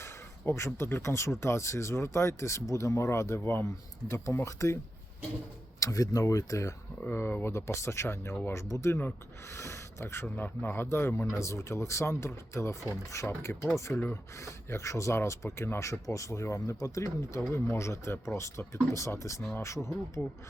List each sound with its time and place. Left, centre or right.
0.0 s speech: left
5.8 s speech: left
7.0 s speech: left